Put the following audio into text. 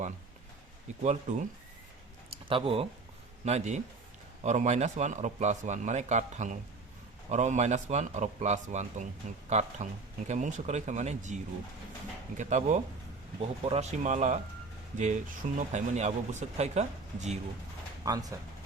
1 equal to tabo naidi oro -1 oro +1 mane cut thango, oro -1 oro +1 tong cut thango, hingke mungsa kwrwi kha mane 0। Hingke tabo bohuporasi mala je shunno phaimani abo bwswk phaikha 0 answer.